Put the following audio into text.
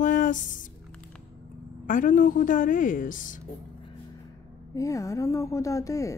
I don't know who that is. Yeah, I don't know who that is.